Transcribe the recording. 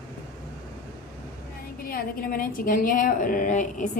बनाने के लिए आधा किलो मैंने चिकन लिया है और इसे।